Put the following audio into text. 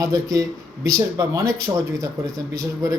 আমাদেরকে বিশেষভাবে অনেক সহযোগিতা করেছেন, বিশেষ করে।